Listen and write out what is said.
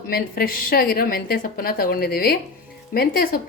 Fresh ಆಗಿರೋ ಮೆಂತ್ಯ ಸೊಪ್ಪನ್ನು ತೊಗೊಂಡಿದ್ದೀವಿ. ಮೆಂತ್ಯ ಸೊಪ್ಪು.